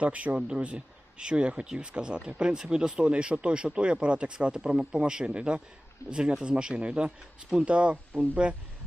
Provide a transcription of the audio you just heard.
Так що, друзі, що я хотів сказати. В принципі, достойний що той, що той апарат, як сказати, по машині, да? Зрівняти з машиною. Да? З пункту А в пункт Б.